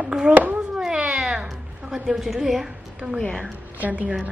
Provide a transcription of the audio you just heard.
Gross, man. Aku ganti baju dulu ya. Tunggu ya, jangan tinggalin.